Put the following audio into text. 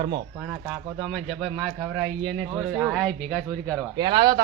પણ આ કાકો તો અમે જબર માર ખવડાવી એને થોડું આયા ભેગા ચોરી કરવા. પેલા તો.